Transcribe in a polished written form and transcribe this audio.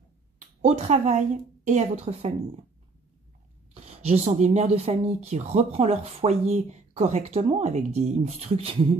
Au travail et à votre famille. Je sens des mères de famille qui reprennent leur foyer correctement, avec une structure.